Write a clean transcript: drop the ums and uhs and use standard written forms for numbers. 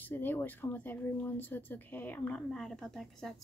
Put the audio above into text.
They always come with everyone, so it's okay. I'm not mad about that because that's